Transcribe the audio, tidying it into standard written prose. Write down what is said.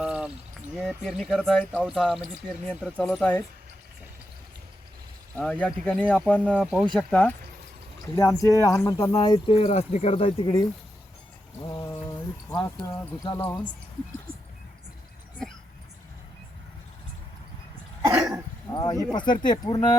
हे पेरणी करत आहेत, अवथा म्हणजे पेरणी यंत्र चालवत आहेत. या ठिकाणी आपण पाहू शकता, तिकडे आमचे हनुमंतांना आहेत, ते रासणी करत आहेत तिकडे. एक फास घुसा लावून ही पसरते पूर्ण.